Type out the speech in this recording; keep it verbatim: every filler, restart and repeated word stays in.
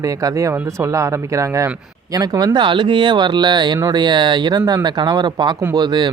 கதையை வந்து சொல்ல ஆரம்பிக்கிறாங்க. எனக்கு வந்து அழுகையே வரல என்னுடைய இறந்த அந்த கணவரை பார்க்கும்போது.